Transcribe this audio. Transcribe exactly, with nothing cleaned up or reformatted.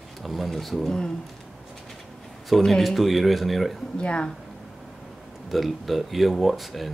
A month or so. Mm. So only these two areas only, right? Yeah. The the ear warts and.